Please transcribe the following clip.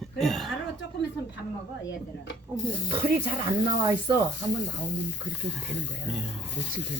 그래 바로 조금 있으면 밥 먹어 얘들은. 털이 잘 안 나와 있어. 한번 나오면 그렇게 되는 거야. 며칠 되면.